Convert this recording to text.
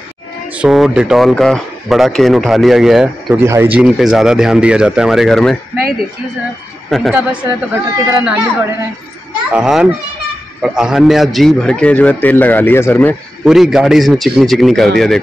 सो Dettol का बड़ा केन उठा लिया गया है क्योंकि हाइजीन पे ज़्यादा ध्यान दिया जाता है हमारे घर में। मैं ही देखती हूँ सिर्फ, इनका बस चले तो गटर की तरह नाली पड़े रहे। आहान, और आहान ने आज जी भर के जो है तेल लगा लिया सर में, पूरी गाड़ी इसने चिकनी चिकनी कर दिया। देखो।